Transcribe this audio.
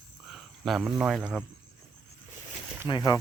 น้ำมันน้อยแล้วครับ ไม่ครับ